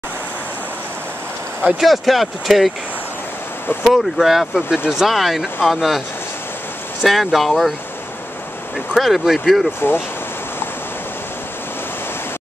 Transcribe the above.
I just have to take a photograph of the design on the sand dollar. Incredibly beautiful.